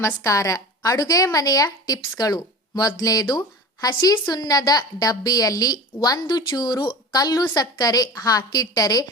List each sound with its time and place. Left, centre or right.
0.2 s a woman's voice: left